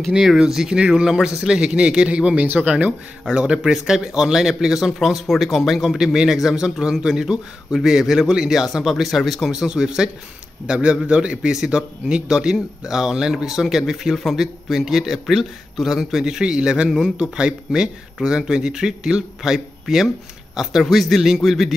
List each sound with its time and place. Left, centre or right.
0.1 s a man's voice: centre
2.4 s speech: right
3.3 s speech: centre
9.6 s a man's voice: centre